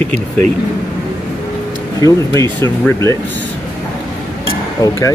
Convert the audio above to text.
Chicken feet. She ordered me some riblets. Okay,